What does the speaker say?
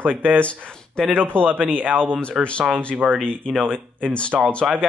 Click this, then it'll pull up any albums or songs you've already, installed. So I've got